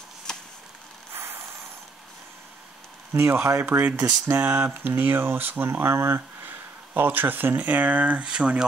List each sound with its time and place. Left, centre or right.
0.3 s a sound: centre
1.1 s vehicle: right
3.1 s speech: right
3.7 s speech: right
5.7 s speech: right
6.4 s speech: right; by 8.6 s centre